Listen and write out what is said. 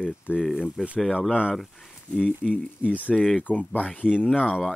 Empecé a hablar y se compaginaba.